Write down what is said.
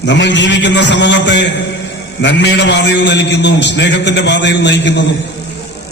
നമ്മൾ ജീവിക്കുന്ന സമൂഹത്തെ നന്മയുടെ പാതയിൽ നയിക്കുന്നതും സ്നേഹത്തിന്റെ പാതയിൽ നയിക്കുന്നതും.